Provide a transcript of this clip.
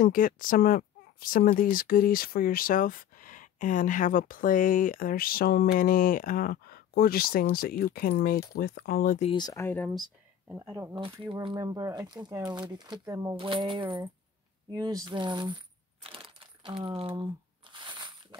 And get some of these goodies for yourself and have a play. There's so many gorgeous things that you can make with all of these items. And I don't know if you remember, I think I already put them away or used them. Yeah.